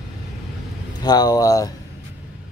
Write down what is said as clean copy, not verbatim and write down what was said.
How